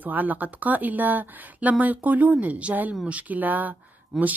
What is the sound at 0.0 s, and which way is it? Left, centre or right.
Speech, right.